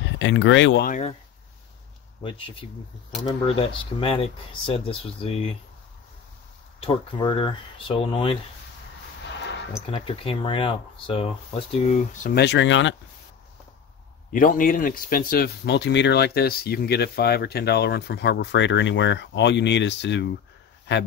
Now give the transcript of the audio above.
And gray wire, which if you remember that schematic said this was the torque converter solenoid. That connector came right out. So let's do some measuring on it. You don't need an expensive multimeter like this. You can get a $5 or $10 one from Harbor Freight or anywhere. All you need is to have